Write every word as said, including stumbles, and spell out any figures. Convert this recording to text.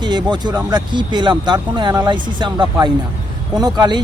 এবছর আমরা কি পেলাম তার কোনো অ্যানালাইসিস আমরা পাই না কোনো কালেই।